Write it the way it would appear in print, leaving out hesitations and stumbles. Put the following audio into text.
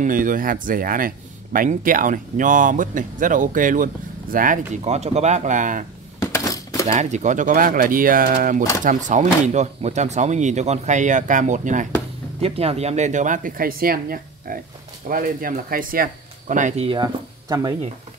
Này rồi hạt dẻ này, bánh kẹo này, nho mứt này, rất là ok luôn. Giá thì chỉ có cho các bác là đi 160.000 thôi, 160.000 cho con khay K1 như này. Tiếp theo thì em lên cho các bác cái khay sen nhá. Đấy, các bác lên cho em là khay sen. Con này thì trăm mấy nhỉ?